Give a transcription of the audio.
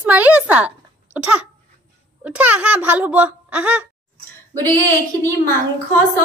মাৰি আছা? উঠা উঠা, আহা, ভাল হ'ব, আহা। গতিকে এইখিনি মাংস।